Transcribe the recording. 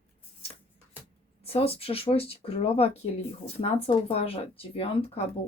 Co z przyszłości królowa kielichów? Na co uważać? Dziewiątka.